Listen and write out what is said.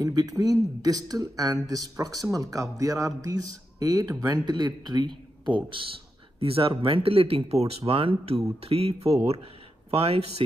In between distal and this proximal cuff, there are these 8 ventilatory ports. These are ventilating ports, 1, 2, 3, 4, 5, 6.